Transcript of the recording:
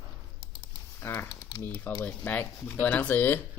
มี forward back ตัวหนังสือ